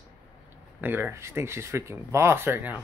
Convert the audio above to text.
Look at her. She thinks she's freaking boss right now.